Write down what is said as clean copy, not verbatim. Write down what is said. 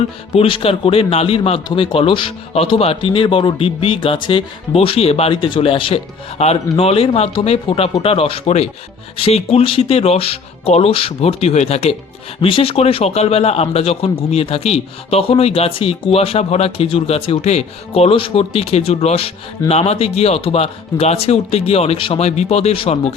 পরিষ্কার করে নালির মাধ্যমে কলস অথবা টিনের বড় ডিব্বি গাছে বসিয়ে বাড়িতে চলে আসে। আর নলের মাধ্যমে ফোঁটা ফোঁটা রস পড়ে সেই কুলসিতে রস কলস ভর্তি হয়ে থাকে। বিশেষ করে সকালবেলা আমরা যখন ঘুমিয়ে থাকি, তখন ওই গাছই কুয়াশা ভরা খেজুর গাছে উঠে কলস ভর্তি খেজুর রস নামাতে গিয়ে অথবা গাছে উঠতে গিয়ে অনেক সময় বিপদের সম্মুখীন।